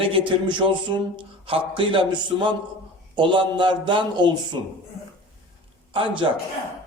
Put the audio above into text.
Getirmiş olsun, hakkıyla Müslüman olanlardan olsun. Ancak